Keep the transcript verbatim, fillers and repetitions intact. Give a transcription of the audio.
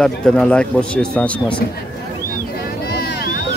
Bittadan like bosish esdan chiqmasin.